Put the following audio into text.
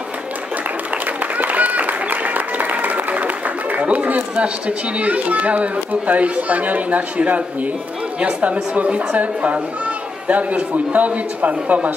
Również zaszczycili udziałem tutaj wspaniali nasi radni miasta Mysłowice, pan Dariusz Wójtowicz, pan Tomasz